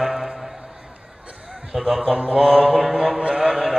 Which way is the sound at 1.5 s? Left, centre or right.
Centre.